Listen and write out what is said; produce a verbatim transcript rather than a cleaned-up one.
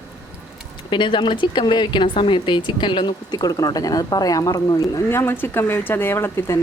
പിന്നെ ഇത് നമ്മൾ ചിക്കൻ വേവിക്കണ സമയത്ത് ഈ ചിക്കനിലൊന്ന് കുത്തി കൊടുക്കണം കേട്ടോ. ഞാനത് പറയാൻ മറന്നു. നമ്മൾ ചിക്കൻ വേവിച്ച അതേ വെള്ളത്തിൽ തന്നെ.